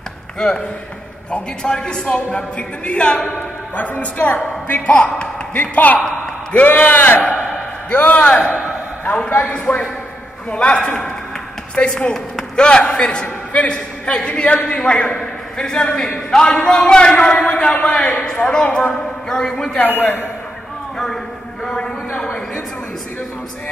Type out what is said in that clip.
Good. Don't try to get slow. Now pick the knee up right from the start. Big pop. Big pop. Good. Good. Now we back this way. Come on, last two. Stay smooth. Good. Finish it. Finish it. Hey, give me everything right here. Finish everything. No, you wrong way. You already went that way. Start over. You already went that way. You already went that way mentally. See, that's what I'm saying?